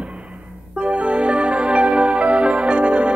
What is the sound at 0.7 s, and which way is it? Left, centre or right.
Music, right.